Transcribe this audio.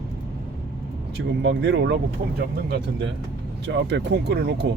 지금 막 내려오려고 폼 잡는 것 같은데 저 앞에 콩 끌어놓고.